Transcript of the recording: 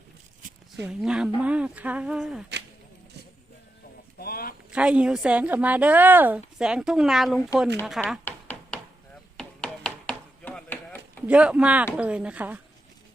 สวยงามมากค่ะ ใครหิวแสงก็มาเด้อ แสงทุ่งนาลุงพลนะคะ เยอะมากเลยนะคะ